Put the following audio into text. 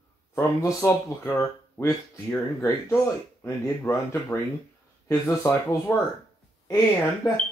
from the sepulchre with fear and great joy, and did run to bring his disciples word. And